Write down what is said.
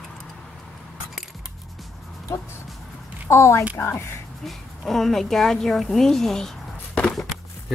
What? Oh my gosh. Oh my god, you're with me.